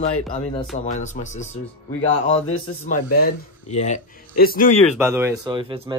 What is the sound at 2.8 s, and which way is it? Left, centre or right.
Speech, left.